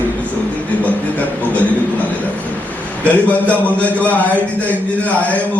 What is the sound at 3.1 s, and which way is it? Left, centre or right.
A man's voice, centre.